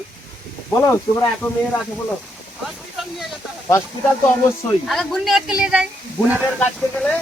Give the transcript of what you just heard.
বলো, তোমরা এত মেয়েরা আছে, বলো। হসপিটাল তো অবশ্যই। আগে গুন্ডে আজকে নিয়ে যাই। বোনেদের কাছে গেলে।